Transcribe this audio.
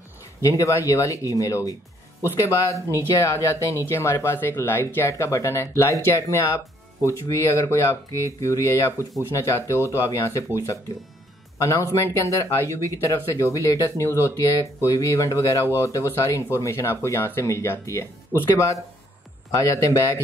जिनके पास ये वाली ईमेल होगी। उसके बाद नीचे आ जाते हैं, नीचे हमारे पास एक लाइव चैट का बटन है। लाइव चैट में आप कुछ भी, अगर कोई आपकी क्यूरी है या आप कुछ पूछना चाहते हो तो आप यहाँ से पूछ सकते हो। अनाउंसमेंट के अंदर IUB की तरफ से जो भी लेटेस्ट न्यूज़ होती है, कोई भी इवेंट वगैरह हुआ होता है, वो सारी इन्फॉर्मेशन आपको यहाँ से मिल जाती है। उसके बाद आ जाते हैं बैक।